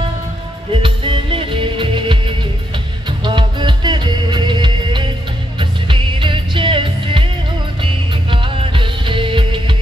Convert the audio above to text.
दिल में मेरे ख्वाब तेरे, तस्वीर जैसे हो दीवार पे।